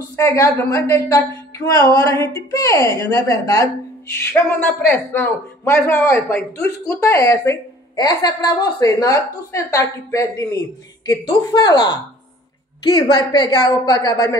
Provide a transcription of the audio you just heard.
Sossegado, mas deixar que uma hora a gente pega, não é verdade? Chama na pressão. Mas olha, pai, tu escuta essa, hein? Essa é pra você. Na hora que tu sentar aqui perto de mim, que tu falar que vai pegar ou pra acabar.